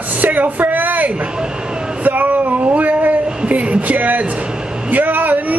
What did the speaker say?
Single frame! Though it gets you're.